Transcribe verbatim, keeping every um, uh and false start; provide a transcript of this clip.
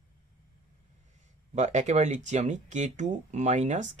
বা একেবারে লিখছি আমি K two minus.